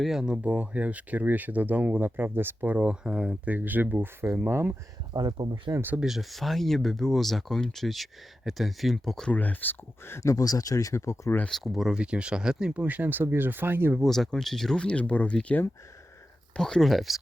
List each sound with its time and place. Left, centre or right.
0.0 s speech: centre; by 2.7 s right
2.7 s speech: centre
3.5 s speech: right
4.4 s speech: right
5.1 s speech: right
6.0 s speech: centre
9.3 s speech: left
10.2 s speech: left
11.4 s speech: centre
12.7 s speech: right
14.0 s speech: centre